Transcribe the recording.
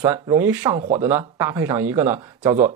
酸，容易上火的呢，搭配上一个呢叫做。